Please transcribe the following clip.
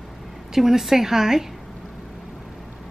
Do you want to say hi?